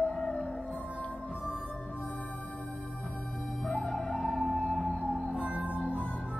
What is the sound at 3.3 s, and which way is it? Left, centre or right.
Music, centre.